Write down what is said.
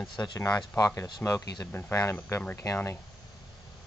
Such a nice pocket of Smokies had been found in Montgomery County.